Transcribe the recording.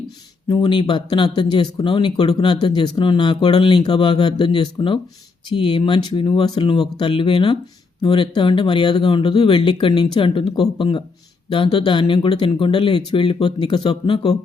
నువ్వు నీ భర్తను అర్థం చేసుకున్నావు, నీ కొడుకును అర్థం చేసుకున్నావు, నా కోడల్ని ఇంకా బాగా అర్థం చేసుకున్నావు. చీ, ఏం మనిషివి నువ్వు, అసలు నువ్వు ఒక తల్లివేనా? నోరెత్తావంటే మర్యాదగా ఉండదు, వెళ్ళి ఇక్కడి నుంచి అంటుంది కోపంగా. దాంతో ధాన్యం కూడా తినకుండా లేచి వెళ్ళిపోతుంది. ఇక స్వప్న కోపం.